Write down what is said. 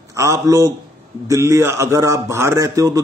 आप लोग दिल्ली, अगर आप बाहर रहते हो तो।